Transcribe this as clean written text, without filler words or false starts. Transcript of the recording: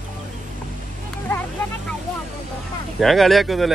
ഞാൻ കളിയാക്കുന്നല്ലേ.